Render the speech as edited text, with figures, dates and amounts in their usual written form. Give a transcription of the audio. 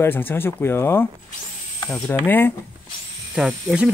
장착하셨고요. 자, 그 다음에 자, 열심히.